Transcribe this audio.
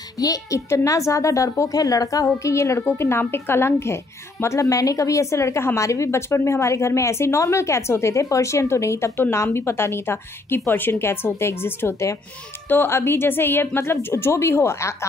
ये इतना ज़्यादा डरपोक है लड़का हो कि ये लड़कों के नाम पे कलंक है। मतलब मैंने कभी ऐसे लड़का, हमारे भी बचपन में हमारे घर में ऐसे नॉर्मल कैट्स होते थे, पर्शियन तो नहीं, तब तो नाम भी पता नहीं था कि पर्शियन कैट्स होते, एग्जिस्ट होते हैं। तो अभी जैसे ये मतलब जो भी हो,